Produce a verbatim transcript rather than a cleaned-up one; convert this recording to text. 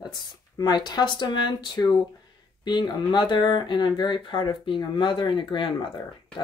That's my testament to being a mother, and I'm very proud of being a mother and a grandmother.